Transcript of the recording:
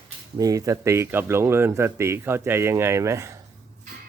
มีสติกับหลงลืมสติเข้าใจยังไงไหม?